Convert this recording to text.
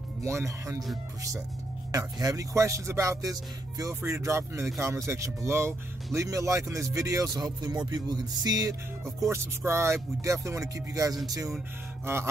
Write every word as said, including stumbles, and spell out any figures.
one hundred percent. Now, if you have any questions about this, feel free to drop them in the comment section below. Leave me a like on this video so hopefully more people can see it. Of course, subscribe. We definitely want to keep you guys in tune. Uh,